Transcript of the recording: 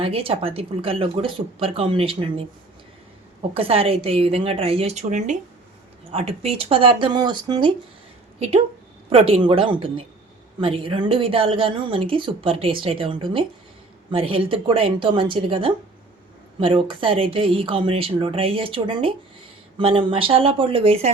అలాగే చపాతీ పుల్కాల్లో కూడా super combination అండి. ఒక్కసారి అయితే ఈ విధంగా ట్రై చేసి చూడండి. అటు పీచు పదార్థము వస్తుంది, ఇటు ప్రోటీన్ కూడా ఉంటుంది. మరి రెండు విధాలుగాను మనకి సూపర్ టేస్ట్ అయితే ఉంటుంది. మరి హెల్త్కి కూడా ఎంతో మంచిది కదా. మరి ఒక్కసారి అయితే ఈ కాంబినేషన్లో ట్రై చేసి చూడండి. మనం మసాలా పొడులు వేసాం.